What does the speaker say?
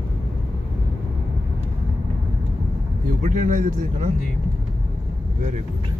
ये ऊपर चढ़ना इधर से है ना? जी। Very good.